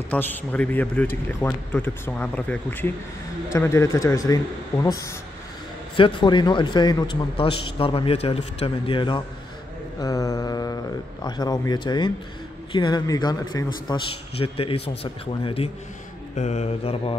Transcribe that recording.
13 مغربية بلوتيك الاخوان، toutes options عامرة فيها كلشي، الثمن ديالها 23 ونص. فيات فورينو 2018 ضربه 100,000، الثمن ديالها 10 و200. كاين هنا الميغان 2016 GTI essence الاخوان، هادي ضربه.